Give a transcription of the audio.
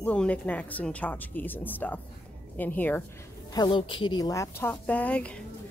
Little knickknacks and tchotchkes and stuff in here. Hello Kitty laptop bag.